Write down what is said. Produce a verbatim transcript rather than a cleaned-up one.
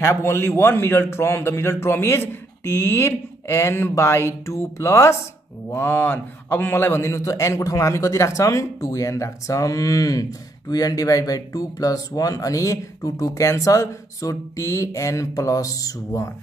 Have only one middle term. The middle term is T n by two plus one. अब मलाई भनिदिनुहोस् त, Enco ठाउँमा हामी कति राख्छौँ? टु एन राख्छौँ। Two n divide by two plus one अनि two two cancel, so T n plus one.